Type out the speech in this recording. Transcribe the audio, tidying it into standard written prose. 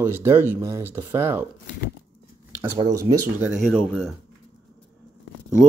It's dirty, man. It's defiled. That's why those missiles got to hit over there. The